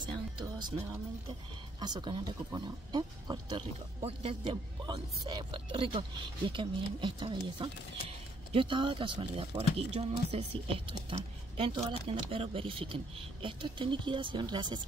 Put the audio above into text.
Sean todos nuevamente a su canal de cuponeo en Puerto Rico. Hoy desde Ponce, Puerto Rico. Y es que miren esta belleza. Yo estaba de casualidad por aquí. Yo no sé si esto está en todas las tiendas, pero verifiquen. Esto está en liquidación gracias.